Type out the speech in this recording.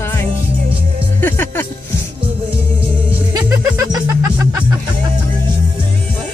Times.